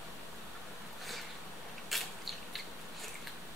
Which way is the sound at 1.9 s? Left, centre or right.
Centre.